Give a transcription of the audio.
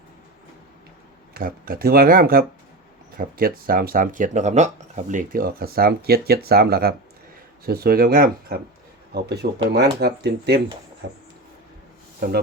ครับก็ถือว่างามครับ ครับ7337เนาะครับเนาะครับเลขที่ออกก็3773ล่ะครับ สวยๆงามๆครับ เอาไปโชคไปมันครับเต็มๆครับ สำหรับ